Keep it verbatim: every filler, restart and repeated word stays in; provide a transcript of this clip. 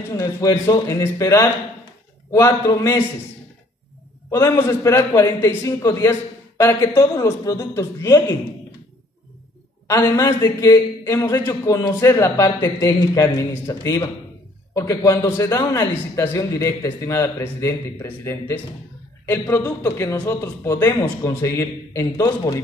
Hecho un esfuerzo en esperar cuatro meses. Podemos esperar cuarenta y cinco días para que todos los productos lleguen. Además de que hemos hecho conocer la parte técnica administrativa, porque cuando se da una licitación directa, estimada presidenta y presidentes, el producto que nosotros podemos conseguir en dos bolivianos.